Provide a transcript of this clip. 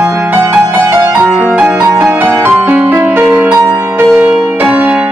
(no speech)